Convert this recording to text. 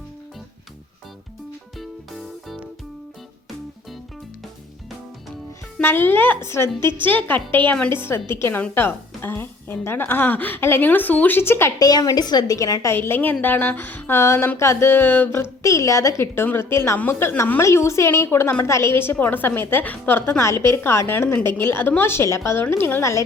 നല്ല ശ്രദ്ധിച്ച് കട്ട് ചെയ്യാൻ വേണ്ടി ശ്രദ്ധിക്കണം കേട്ടോ. എന്താണ് അല്ല, ഞങ്ങൾ സൂക്ഷിച്ച് കട്ട് ചെയ്യാൻ വേണ്ടി ശ്രദ്ധിക്കണം കേട്ടോ. ഇല്ലെങ്കിൽ എന്താണ്, നമുക്കത് വൃത്തിയില്ലാതെ കിട്ടും. വൃത്തിയിൽ നമ്മൾ യൂസ് ചെയ്യണമെങ്കിൽ കൂടെ നമ്മുടെ തലയിൽ വെച്ച് പോണ സമയത്ത് പുറത്ത് 4 പേര് കാണുകയാണെന്നുണ്ടെങ്കിൽ അത് മോശമല്ല. അപ്പോൾ അതുകൊണ്ട് നിങ്ങൾ നല്ല